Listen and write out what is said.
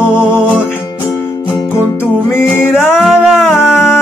Con tu mirada.